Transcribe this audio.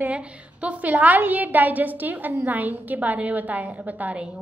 हैं। तो फिलहाल ये डाइजेस्टिव एंजाइम के बारे में बता रही हूँ।